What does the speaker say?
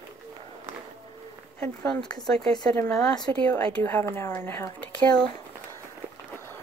Headphones, because like I said in my last video, I do have an hour and a half to kill.